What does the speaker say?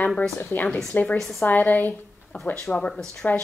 Members of the Anti-Slavery Society, of which Robert was treasurer.